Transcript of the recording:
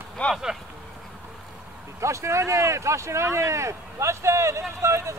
Tlačte na ně, tlačte na ně! Tlačte, nezůstávejte.